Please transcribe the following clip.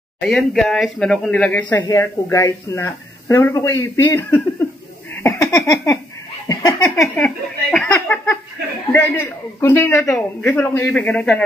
Ayan guys, meron akong nilagay sa hair ko guys na wala pa ko ipin. Hindi, kundi na to. Guys, wala akong ipin. Ganun.